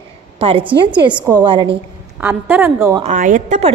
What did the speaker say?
పరిచయం చేసుకోవాలని అంతరంగం ఆయత్తపడు.